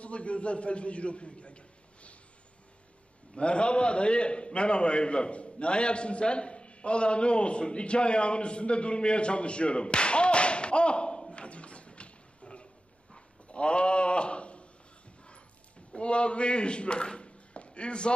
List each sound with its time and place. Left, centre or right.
0.0 s a man's voice: left
3.3 s a man's voice: left
11.3 s a sound: left
15.9 s speech: left